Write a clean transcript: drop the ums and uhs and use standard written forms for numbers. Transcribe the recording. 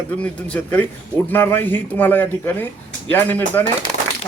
इथून शेतकरी उठणार नाही, ही तुम्हाला या ठिकाणी या निमित्ताने.